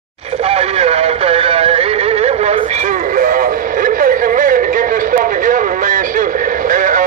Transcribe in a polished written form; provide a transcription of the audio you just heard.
Oh, yeah, it works, shoot. It takes a minute to get this stuff together, man, shoot. And,